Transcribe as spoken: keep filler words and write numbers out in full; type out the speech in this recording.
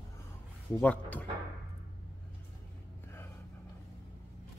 호박돌.